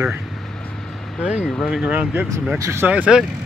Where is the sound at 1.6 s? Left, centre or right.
Centre.